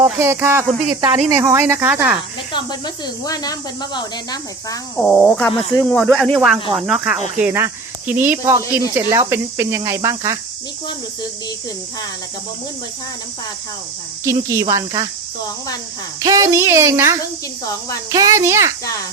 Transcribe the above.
โอเคค่ะ คุณพี่จิตานี่ในห้อยนะคะค่ะ แม่ต้อมเพิ่นมาซื้องัวน้ำเพิ่นมาเว้าแนะนำให้ฟัง โอ้ค่ะมาซื้องัวด้วยเอานี่วางก่อนเนาะค่ะ โอเคนะ ทีนี้พอกินเสร็จแล้วเป็นยังไงบ้างคะ มีความรู้สึกดีขึ้นค่ะ แล้วก็บ่มึนบ่ชาน้ำปลาเท่าค่ะ กินกี่วันคะ 2 วันค่ะ แค่นี้เองนะ เพิ่งกิน2 วัน แค่เนี้ย จ้า